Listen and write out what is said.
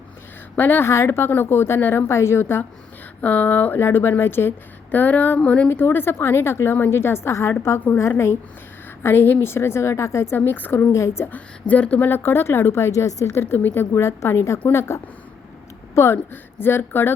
मला हार्ड पाक नको होता, नरम पाहिजे होता, लाडू बनवायचे आहेत, तर म्हणून मी थोडंसं पाणी टाकलं, म्हणजे जास्त हार्ड पाक होणार नाही. आणि हे मिश्रण सगळं टाकायचं, मिक्स करून घ्यायचं. जर तुम्हाला कडक लाडू पाहिजे असतील तर तुम्ही त्या गुळात पाणी टाकू नका, पण जर कडक.